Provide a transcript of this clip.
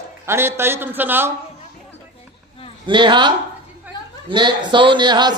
आणि ताई, तुमचं नाव? नेहा, सौ नेहा.